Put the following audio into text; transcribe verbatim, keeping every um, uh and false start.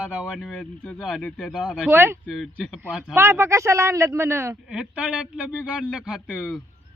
दादा वनवेंच झालं ते दादा होय? शेटचं पाच हजार. पायपा कशाला आणल्यात म्हण? हे तळ्यातलं बिघडलं खात.